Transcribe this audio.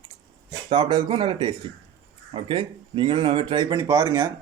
சாப்பிட்றதுக்கும் நல்ல tasty. Okay, நீங்களும் நம்ம ட்ரை பண்ணி பாருங்கள்.